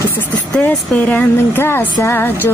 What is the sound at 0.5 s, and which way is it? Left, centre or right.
Speech, centre.